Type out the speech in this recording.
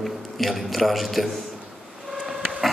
Jeli, tražite.